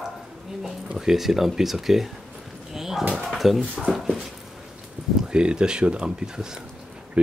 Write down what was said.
What do you mean? Okay, see the armpits, okay. Okay. Turn. Okay, just show the armpit first.